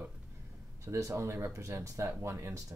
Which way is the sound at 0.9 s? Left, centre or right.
Right.